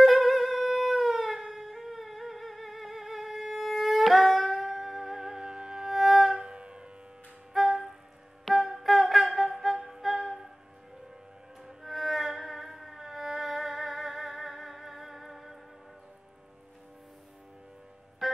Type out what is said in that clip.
(no speech)